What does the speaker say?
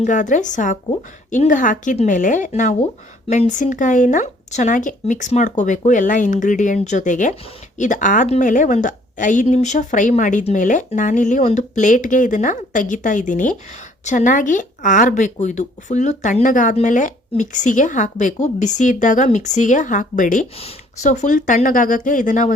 ಹಿಂಗಾದರೆ ಸಾಕು. ಹಿಂಗೆ ಹಾಕಿದ ಮೇಲೆ ನಾವು ಮೆಣಸಿನ್ಕಾಯಿನ ಚೆನ್ನಾಗಿ ಮಿಕ್ಸ್ ಮಾಡ್ಕೋಬೇಕು ಎಲ್ಲ ಇಂಗ್ರೀಡಿಯೆಂಟ್ ಜೊತೆಗೆ. ಇದು ಆದಮೇಲೆ ಒಂದು 5 ನಿಮಿಷ ಫ್ರೈ ಮಾಡಿದ ಮೇಲೆ ನಾನಿಲ್ಲಿ ಒಂದು ಪ್ಲೇಟ್ಗೆ ಇದನ್ನು ತೆಗಿತಾ ಇದ್ದೀನಿ. ಚೆನ್ನಾಗಿ ಆರಬೇಕು ಇದು. ಫುಲ್ಲು ತಣ್ಣಗಾದ್ಮೇಲೆ ಮಿಕ್ಸಿಗೆ ಹಾಕಬೇಕು. ಬಿಸಿ ಇದ್ದಾಗ ಮಿಕ್ಸಿಗೆ ಹಾಕಬೇಡಿ. ಸೊ ಫುಲ್ ತಣ್ಣಗಾಗೋಕ್ಕೆ ಇದನ್ನು.